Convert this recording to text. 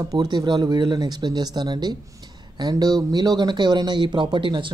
పూర్తి వివరాలు వీడియోలో ఎక్స్ప్లెయిన్ చేస్తానండి. అండ్ మీలో కనుక ఎవరైనా ఈ ప్రాపర్టీ నచ్చిన